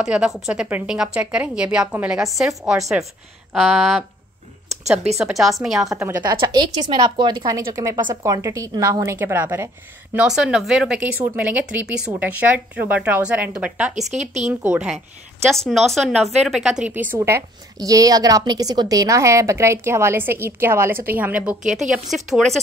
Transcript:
ही ज़्यादा खूबसूरत है, प्रिंटिंग आप चेक करें। ये भी आपको मिलेगा सिर्फ और सिर्फ 2650 में, यहाँ ख़त्म हो जाता है। अच्छा, एक चीज़ मैंने आपको और दिखानी जो कि मेरे पास अब क्वांटिटी ना होने के बराबर है। 990 रुपये के ही सूट मिलेंगे, 3 पीस सूट है, shirt, trouser and दुपट्टा। इसके ही 3 कोड हैं। जस्ट 990 रुपये का 3 पीस सूट है। ये अगर आपने किसी को देना है बकरा ईद के हवाले से, ईद के हवाले से, तो ये हमने बुक किए थे। ये अब सिर्फ थोड़े से।